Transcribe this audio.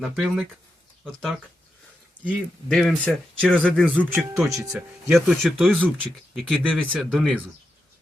Напильник, отак. І дивимося, через один зубчик точиться. Я точу той зубчик, який дивиться донизу.